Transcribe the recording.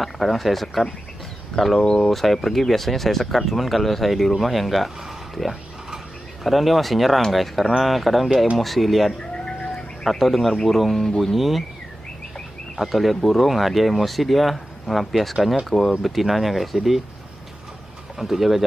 Kadang saya sekat. Kalau saya pergi biasanya saya sekat, cuman kalau saya di rumah ya enggak gitu ya. Kadang dia masih nyerang guys, karena kadang dia emosi lihat atau dengar burung bunyi atau lihat burung, nah dia emosi, dia melampiaskannya ke betinanya guys. Jadi untuk jaga-jaga.